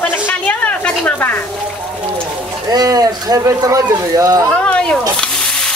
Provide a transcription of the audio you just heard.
पहिले खा लिअ कदीमा बा। ए खेबै तब जेबै। हां यो।